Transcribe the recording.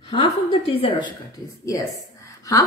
Half of the trees are Ashoka trees. Yes, half.